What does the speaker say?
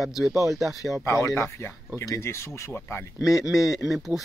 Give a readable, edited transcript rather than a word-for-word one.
Ap di w, e pawòl tafya w ap pale la. Pawòl tafya. Ki vle di sou sou ap pale. Men.